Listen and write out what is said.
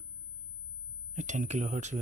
At 10 kilohertz we